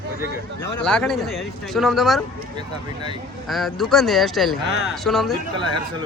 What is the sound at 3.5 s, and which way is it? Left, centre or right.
Speech, centre.